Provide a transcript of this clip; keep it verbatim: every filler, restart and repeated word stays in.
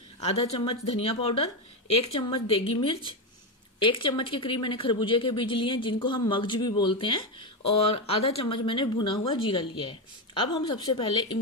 आधा चम्मच धनिया पाउडर, एक चम्मच देगी मिर्च, एक चम्मच के करीब मैंने खरबूजे के बीज लिए हैं जिनको हम मगज भी बोलते हैं, और आधा चम्मच मैंने भुना हुआ जीरा लिया है। अब हम सबसे पहले।